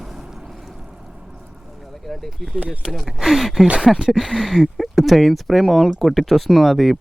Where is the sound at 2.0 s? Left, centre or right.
Centre.